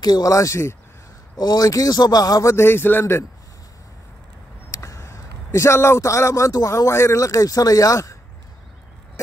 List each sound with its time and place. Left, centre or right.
0.0 s speech: left
1.4 s speech: left
2.4 s a man's voice: left
4.6 s a man's voice: left